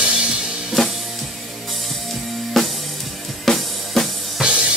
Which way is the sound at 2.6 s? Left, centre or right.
Centre.